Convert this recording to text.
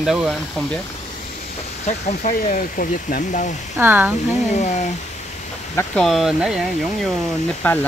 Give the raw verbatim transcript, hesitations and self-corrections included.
Đâu anh không biết. Chắc không phải của Việt Nam đâu. À, giống như lá cờ này giống như Nepal.